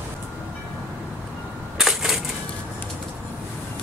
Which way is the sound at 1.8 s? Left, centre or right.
Centre.